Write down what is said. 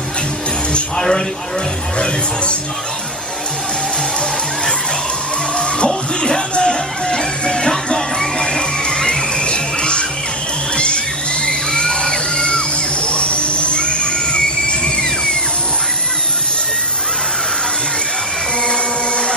Are you ready? Are you ready? Ready for startup? Here we go. Hoch die Hände! Countdown!